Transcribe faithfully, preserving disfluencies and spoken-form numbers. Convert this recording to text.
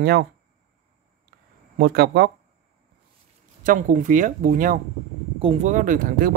Nhau. Một cặp góc trong cùng phía bù nhau, cùng vuông góc đường thẳng thứ.